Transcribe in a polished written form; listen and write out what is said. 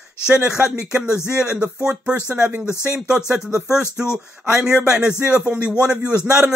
Shen echad mikem nazir, and the fourth person having the same thought said to the first two, I am hereby Nazir if only one of you is not a